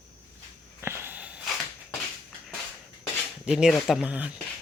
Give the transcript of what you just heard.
Dinhi ra ta mga.